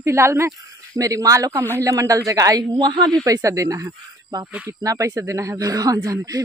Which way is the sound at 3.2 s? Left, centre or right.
Right.